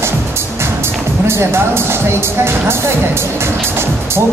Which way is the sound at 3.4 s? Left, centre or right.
Right.